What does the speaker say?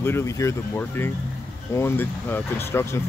Literally hear them working on the construction.